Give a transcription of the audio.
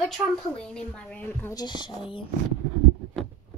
A trampoline in my room. I'll just show you.